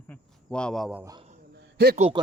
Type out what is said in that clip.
वा वा वा वा, हे कोकण.